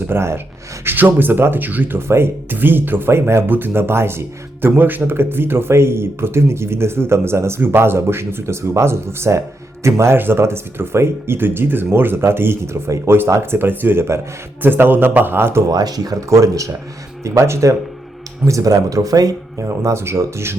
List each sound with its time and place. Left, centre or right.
0.1 s speech: right
15.7 s speech: right